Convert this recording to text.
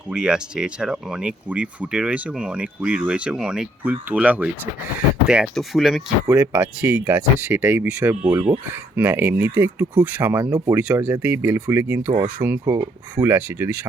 কুড়ি আসছে। এছাড়া অনেক কুড়ি ফুটে রয়েছে এবং অনেক কুড়ি রয়েছে এবং অনেক ফুল তোলা হয়েছে। তো এত ফুল আমি কী করে পাচ্ছি এই গাছে সেটাই বিষয়ে বলবো। না, এমনিতে একটু খুব সামান্য পরিচর্যাতেই বেলফুলে কিন্তু অসংখ্য ফুল আসে যদি।